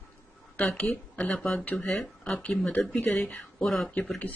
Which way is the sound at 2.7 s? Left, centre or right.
Left.